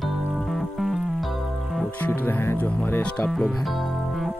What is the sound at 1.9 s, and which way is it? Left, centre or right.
Speech, left.